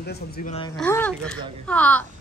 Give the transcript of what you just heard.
सब्जी बनाए खाएंगे घर जाके। हाँ।